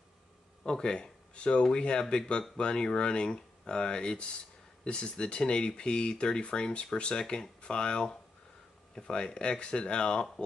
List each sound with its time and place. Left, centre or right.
0.7 s speech: centre